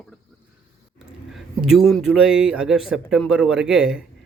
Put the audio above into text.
June, July, August, ಸೆಪ್ಟೆಂಬರ್ವರೆಗೆ.